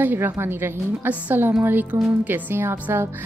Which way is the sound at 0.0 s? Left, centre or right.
Right.